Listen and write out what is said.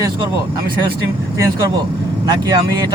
Change করব, আমি sales team change করব, নাকি আমি এটা।